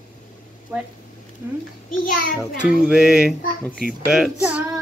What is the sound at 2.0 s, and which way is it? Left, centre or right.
Speech, left.